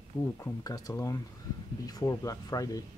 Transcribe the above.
Ooh, Chromecast Alone before Black Friday.